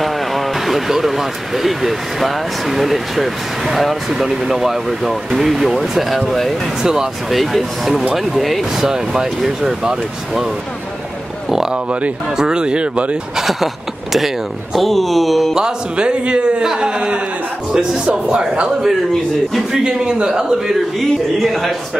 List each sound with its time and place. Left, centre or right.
0.0 s speech: centre
6.8 s a man's voice: centre
8.9 s a man's voice: centre
11.7 s a man's voice: right
13.4 s speech: centre
15.5 s a man's voice: centre
21.4 s speech: centre